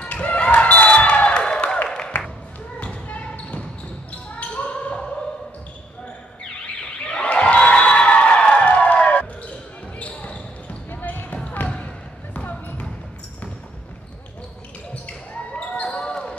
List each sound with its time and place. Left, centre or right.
0.0 s basketball bounce: left
1.9 s music: centre
2.8 s basketball bounce: left
4.9 s opera: centre
7.1 s a sound: left
9.9 s basketball bounce: left
10.9 s basketball bounce: left
11.6 s basketball bounce: centre
12.4 s basketball bounce: left
15.3 s basketball bounce: left